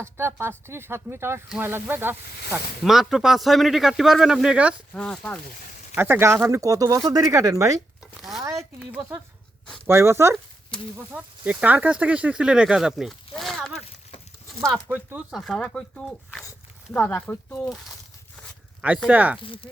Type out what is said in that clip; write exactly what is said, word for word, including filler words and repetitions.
গাছটা পাঁচ থেকে সাত মিনিট আমার সময় লাগবে গাছ কাটতে। মাত্র পাঁচ ছয় মিনিটে কাটতে পারবেন আপনি এ গাছ? হ্যাঁ, পারবো। আচ্ছা, গাছ আপনি কত বছর ধরে কাটেন ভাই? প্রায় তিরিশ বছর। কয় বছর? তিরিশ বছর। এ কার কাছ থেকে শিখছিলেন এ কাজ আপনি? এ আমার বাপ কইতো, চাচারা কইতো, দাদা কইতো। আচ্ছা।